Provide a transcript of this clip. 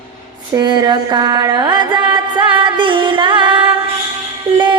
शेर काळजाचा दिला.